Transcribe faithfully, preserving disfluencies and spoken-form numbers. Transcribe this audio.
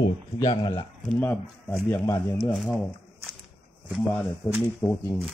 ทุกอย่างนั่นล่ะเพิ่นมาเลี้ยงบ้านเลี้ยงเมืองเฮา ผมว่าเนี่ยเพิ่นมีโตจริง